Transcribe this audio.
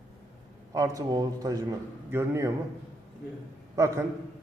Artı voltajımı görünüyor mu? Bakın.